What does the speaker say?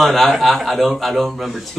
I don't remember too.